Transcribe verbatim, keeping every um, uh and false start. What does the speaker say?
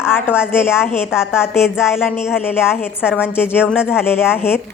आठ वाजलेले आहेत. आता ते जायला निघालेले आहेत. सर्वांचे जेवण झालेले आहेत.